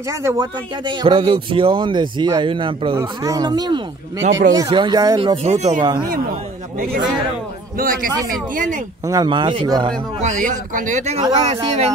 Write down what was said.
Chance, voy a tantear de Producción, decía, hay una producción. Ah, es lo mismo. No, producción ya es los frutos, va. No, es que si me entienden. Un almácigo. Cuando yo tengo algo así,